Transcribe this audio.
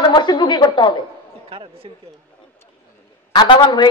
মসজিদমুখী করতে হবে। আদাবান হয়ে।